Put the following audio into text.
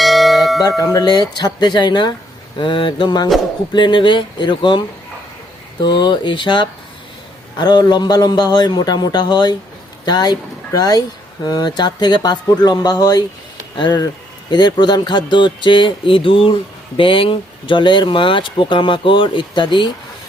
একবার কামড়ালে ছাড়তে চায় না, একদম মাংস খুপলে নেবে এরকম। তো এই সাপ আরও লম্বা লম্বা হয়, মোটা মোটা হয়, তাই প্রায় 4 থেকে 5 ফুট লম্বা হয়। আর এদের প্রধান খাদ্য হচ্ছে ইঁদুর, ব্যাঙ, জলের মাছ, পোকামাকড় ইত্যাদি।